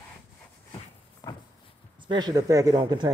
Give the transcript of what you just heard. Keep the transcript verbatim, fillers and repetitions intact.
Especially the fact it don't contain.